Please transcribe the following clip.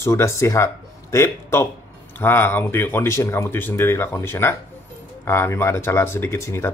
Sudah sihat, tip top. Ha, kamu tengok condition, kamu tengok sendirilah condition, ha. Ha, memang ada calar sedikit sini, tapi